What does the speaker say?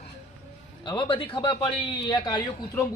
હવે બધી ખબર પડી, આ કાળિયો કૂતરો.